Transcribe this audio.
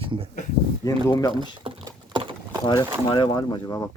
Şimdi yeni doğum yapmış. Fare mare var mı acaba? Bak.